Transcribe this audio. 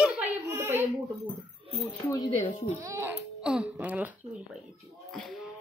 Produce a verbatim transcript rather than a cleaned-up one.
पाइए बूट पाइए boot boot boot shoes दे दो, शूज शूज पाइए शूज।